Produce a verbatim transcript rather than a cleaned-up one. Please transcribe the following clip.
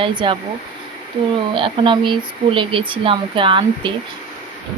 যাব। তো এখন আমি স্কুলে গেছিলাম ওকে আনতে।